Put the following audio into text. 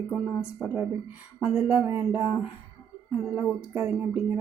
ஆசைப்பட்றேன் அப்படின்னு. அதெல்லாம் வேண்டாம், அதெல்லாம் ஒத்துக்காதீங்க அப்படிங்கிற.